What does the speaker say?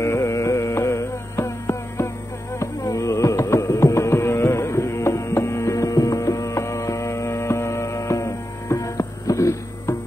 (no speech)